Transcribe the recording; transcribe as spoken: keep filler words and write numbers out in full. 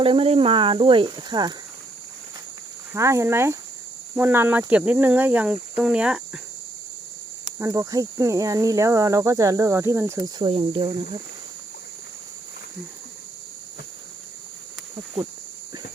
เลยไม่ได้มาด้วยค่ะ หาเห็นไหม มนนานมาเก็บนิดนึงอะอย่างตรงเนี้ย มันบอกให้อันนี้แล้วเราก็จะเลือกเอาที่มันสวยๆอย่างเดียวนะครับ ผักกุด